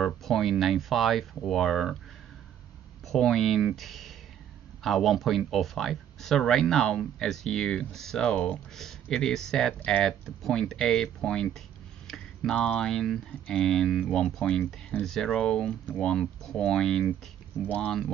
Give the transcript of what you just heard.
0.95 or 1.05. So right now, as you saw, it is set at 0.8, 0.9, and 1.0, 1.1,